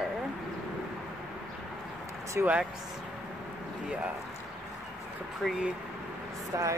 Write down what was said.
2X, the capri style.